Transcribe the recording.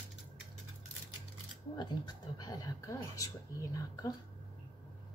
وغادي نقطعو بحال هكا عشوائيا هكا.